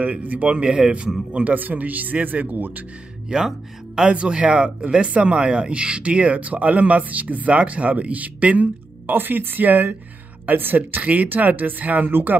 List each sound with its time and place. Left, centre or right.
0.0 s speech: right
0.5 s speech: right
1.5 s speech: right
3.3 s speech: centre
4.1 s speech: right
9.1 s speech: right